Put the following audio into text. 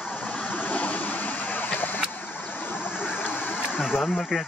Na dann.